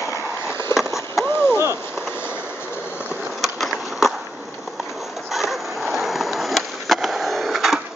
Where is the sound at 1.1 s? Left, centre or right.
Left.